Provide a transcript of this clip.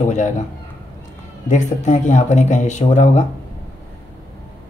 हो जाएगा। देख सकते हैं कि यहाँ पर कहीं शो हो रहा होगा।